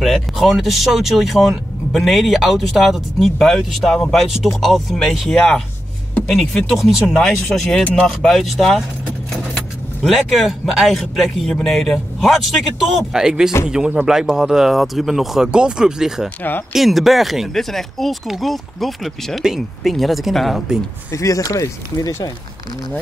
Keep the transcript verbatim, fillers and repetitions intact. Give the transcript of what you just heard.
Plek. Gewoon, het is zo chill dat je gewoon beneden je auto staat, dat het niet buiten staat. Want buiten is toch altijd een beetje, ja... Ik weet niet, ik vind het toch niet zo nice als je de hele nacht buiten staat. Lekker mijn eigen plekje hier beneden. Hartstikke top! Ja, ik wist het niet, jongens, maar blijkbaar hadden, had Ruben nog uh, golfclubs liggen. Ja. In de berging. En dit zijn echt oldschool golf, golfclubjes, hè? Ping, ping, ja, dat ken ik Ja. wel, ping. Ik wie zijn geweest? Wie dit zijn? Nee.